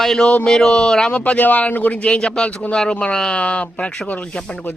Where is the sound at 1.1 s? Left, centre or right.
Left.